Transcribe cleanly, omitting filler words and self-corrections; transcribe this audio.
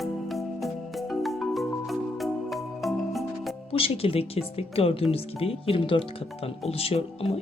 Bu şekilde kestik. Gördüğünüz gibi 24 kattan oluşuyor ama